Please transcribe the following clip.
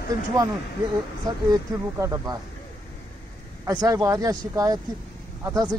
تٔمۍ چھُ وَنُن، یہ سر 1 کِلوٗ کا ڈبہ ہے۔ اَسہِ آیہِ واریاہ شکایت کہِ اَتھ ہسا۔